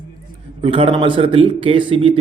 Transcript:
ഉദ്ഘാടന മത്സരത്തിൽ കെഎസ്ഇബി.